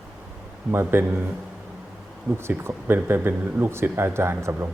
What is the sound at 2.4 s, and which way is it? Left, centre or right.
Speech, right.